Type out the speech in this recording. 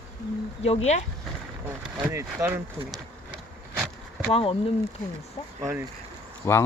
여기에? 어, 아니, 다른 통에. 왕 없는 통 있어? 아니. 왕.